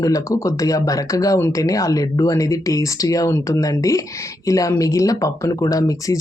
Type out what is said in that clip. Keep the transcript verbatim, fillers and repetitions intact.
కొద్దిగా బరకగా ఉంటేనే ఆ లడ్డు అనేది టేస్టీగా ఉంటుందండి. ఇలా మిగిలిన పప్పును కూడా మిక్సీ.